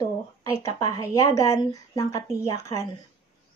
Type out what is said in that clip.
Ito ay kapahayagan ng katiyakan.